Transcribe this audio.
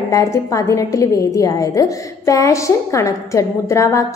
2018 വേദിയായത്. Passion connected മുദ്രാവാക്യം.